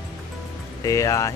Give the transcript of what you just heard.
Thì.